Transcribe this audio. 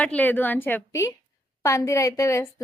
లేదు అని చెప్పి పందిరి అయితే వేస్తుంది.